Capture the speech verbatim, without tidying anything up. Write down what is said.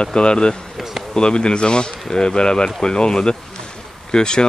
Dakikalarda bulabildiniz ama e, beraberlik golü olmadı. Gökçen.